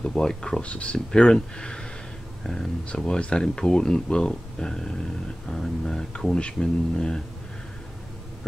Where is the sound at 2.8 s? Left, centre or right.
Centre.